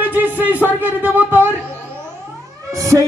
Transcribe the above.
সেই স্বর্গের দেবতার সেই।